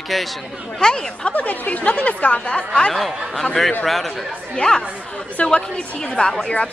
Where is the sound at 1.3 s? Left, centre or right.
Left.